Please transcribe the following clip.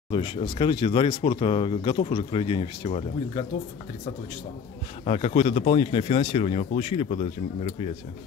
Скажите, дворец спорта готов уже к проведению фестиваля? Будет готов 30 числа. А какое-то дополнительное финансирование вы получили под этим мероприятием?